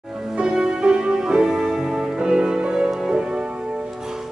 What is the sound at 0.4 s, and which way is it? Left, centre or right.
Music, right.